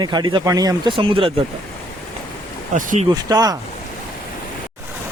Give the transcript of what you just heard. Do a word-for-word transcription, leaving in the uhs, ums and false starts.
खाडीचं पाणी आमच्या समुद्रात जातं, अशी गोष्ट.